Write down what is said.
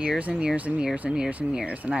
Years and years and years and years and years. And